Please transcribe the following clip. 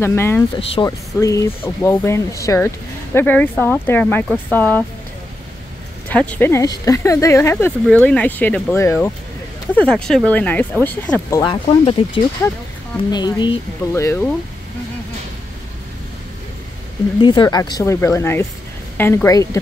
The men's short sleeve woven shirt. They're very soft. They're Microsoft touch finished. They have this really nice shade of blue. This is actually really nice. I wish they had a black one, but they do have navy blue. These are actually really nice and great.